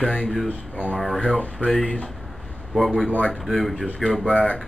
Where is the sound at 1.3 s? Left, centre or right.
Left.